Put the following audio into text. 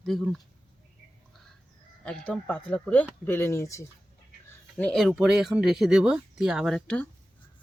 দেখুন একদম পাতলা করে বেলে নিয়েছি। এর উপরে এখন রেখে দেব, দিয়ে আবার একটা।